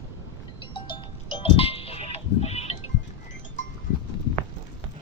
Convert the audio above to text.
(no speech)